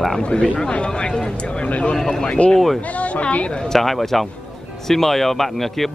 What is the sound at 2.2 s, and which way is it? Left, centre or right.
Speech, left.